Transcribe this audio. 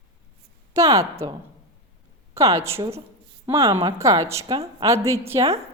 Тато качур, мама качка, а дитя.